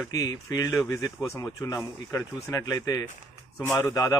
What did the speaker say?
Field visit కోసం వచ్చున్నాము. ఇక్కడ చూసినట్లయితే సుమారు దాదాపు